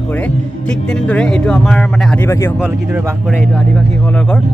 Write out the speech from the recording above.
কৰে, ঠিক তেনেদৰে এইটো আমাৰ মানে আদিবাসীসকল কিদৰে বাস কৰে, এইটো আদিবাসীসকলৰ ঘৰ।